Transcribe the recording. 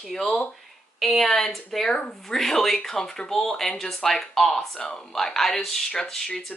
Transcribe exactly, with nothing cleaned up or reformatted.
Heel, and they're really comfortable and just like awesome. Like I just strut the streets with